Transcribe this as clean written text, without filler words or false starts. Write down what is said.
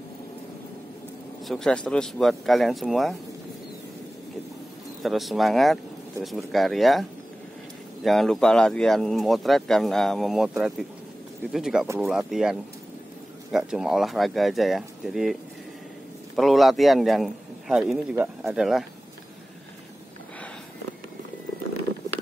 Sukses terus buat kalian semua. Terus semangat, terus berkarya. Jangan lupa latihan motret, karena memotret itu juga perlu latihan. Nggak cuma olahraga aja ya. Jadi perlu latihan, dan hal ini juga adalah.